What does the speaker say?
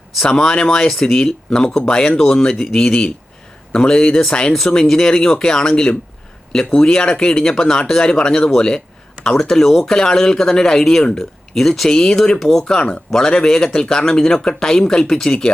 സമാനമായ സ്ഥിതിയിൽ നമുക്ക് ഭയം തോന്നുന്ന രീതിയിൽ നമ്മൾ ഇത് സയൻസും എഞ്ചിനീയറിങ്ങും ഒക്കെ ആണെങ്കിലും ഇല്ല, കൂരിയാടൊക്കെ ഇടിഞ്ഞപ്പോൾ നാട്ടുകാർ പറഞ്ഞതുപോലെ അവിടുത്തെ ലോക്കൽ ആളുകൾക്ക് തന്നെ ഒരു ഐഡിയ ഉണ്ട്, ഇത് ചെയ്തൊരു പോക്കാണ് വളരെ വേഗത്തിൽ. കാരണം ഇതിനൊക്കെ ടൈം കൽപ്പിച്ചിരിക്കുകയാണ്.